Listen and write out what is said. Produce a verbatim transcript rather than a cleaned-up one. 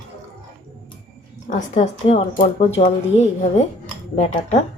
আস্তে আস্তে অল্প অল্প জল দিয়ে এইভাবে ব্যাটারটা।